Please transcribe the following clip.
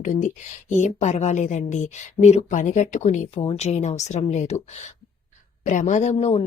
ఉంటుంది. ఏం పర్వాలేదండి, మీరు పనిగట్టుకుని ఫోన్ చేయనవసరం లేదు. ప్రమాదంలో ఉన్న.